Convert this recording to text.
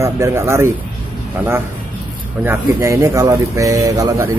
Biar nggak lari, karena penyakitnya ini kalau nggak.